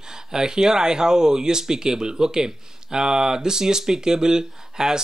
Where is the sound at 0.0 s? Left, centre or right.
Centre.